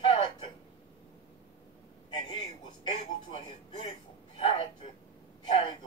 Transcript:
Character. And he was able to, in his beautiful character, carry the